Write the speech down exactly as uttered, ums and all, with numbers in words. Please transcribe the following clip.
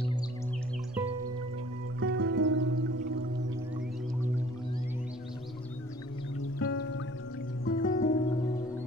(no speech)